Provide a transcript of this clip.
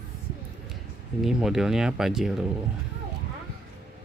Ini modelnya Pajero.